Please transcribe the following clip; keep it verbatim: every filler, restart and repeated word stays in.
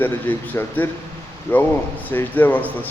derece yükseltir ve o secde vasıtasıyla.